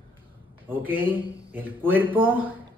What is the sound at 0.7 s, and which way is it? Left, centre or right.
Speech, centre.